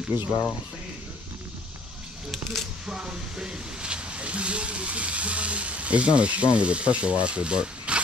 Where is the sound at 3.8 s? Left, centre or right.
Right.